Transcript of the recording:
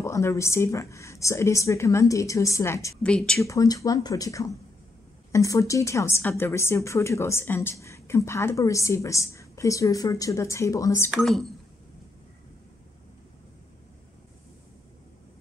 On the receiver, so it is recommended to select V2.1 protocol. And for details of the receiver protocols and compatible receivers, please refer to the table on the screen.